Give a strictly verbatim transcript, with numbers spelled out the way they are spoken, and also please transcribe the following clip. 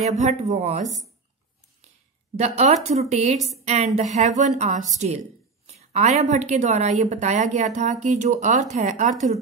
Aryabhatta was the earth rotates and the heaven are still. Aryabhata के द्वारा ये बताया गया था कि जो अर्थ है, अर्थ।